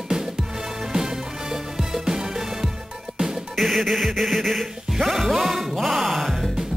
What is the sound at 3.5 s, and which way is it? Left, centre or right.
Music, centre.